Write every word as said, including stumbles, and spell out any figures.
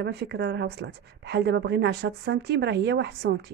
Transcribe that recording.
دابا الفكرة راها وصلت. بحال دابا بغينا عشرة سنتيم راه هي واحد سنتيم.